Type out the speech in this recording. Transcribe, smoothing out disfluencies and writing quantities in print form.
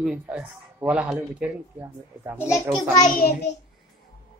वाला हाल में बैठे रहे क्या। लक्की भाई ये दे।